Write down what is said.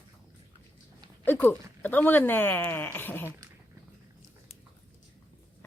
아이고, 또 먹었네.